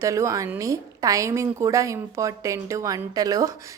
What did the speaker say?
అన్నీ టైమింగ్ కూడా ఇంపార్టెంట్ వంటలో.